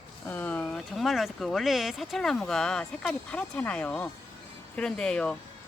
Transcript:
정말로 그 원래 사철나무가 색깔이 파랗잖아요. 그런데요.